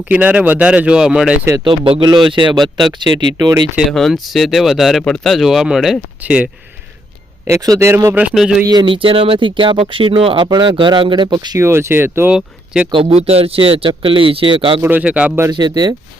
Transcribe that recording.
કિનારે વધારે જોવા મળે છે? તો બગલો છે, બતક છે, ટીટોડી છે, હંસ છે, તે વધારે પડતા જોવા મળે છે. 113મો પ્રશ્ન જોઈએ, નીચેનામાંથી કયા પક્ષીનો આપણા ઘર આંગણે પક્ષીઓ છે? તો જે કબૂતર છે, ચકલી છે, કાગડો છે, કાબર છે તે.